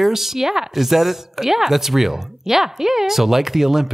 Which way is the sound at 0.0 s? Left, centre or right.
Centre.